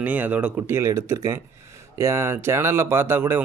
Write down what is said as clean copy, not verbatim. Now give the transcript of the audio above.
அதோட குட்டிகளை எடுத்திருக்கேன். என் சேனலில் பார்த்தா கூட.